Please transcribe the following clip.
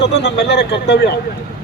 ನಮ್ಮೆಲ್ಲರ ಕರ್ತವ್ಯ.